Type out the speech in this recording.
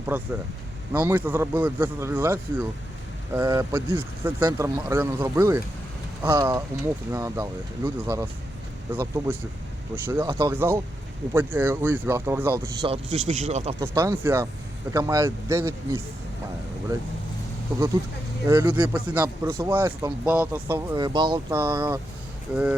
Про це. Навмисно зробили децентралізацію, Подільськ центром району зробили, а умов не надали. Люди зараз без автобусів. То що автовокзал, уявіть собі, автовокзал, точніше автостанція, яка має 9 місць. Має, уявляєте? Тобто тут люди постійно пересуваються, там Балта,